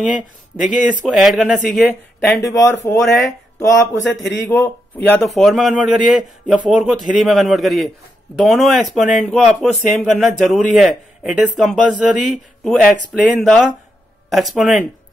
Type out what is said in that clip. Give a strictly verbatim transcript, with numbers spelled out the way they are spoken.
देखिए इसको ऐड करना सीखिए। Ten to power four है तो आप उसे थ्री को या तो फोर में कन्वर्ट करिए या फोर को थ्री में कन्वर्ट करिए। दोनों एक्सपोनेंट को आपको सेम करना जरूरी है। It is compulsory to explain the exponent.